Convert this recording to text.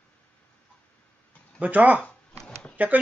Npawg tsov, cas koj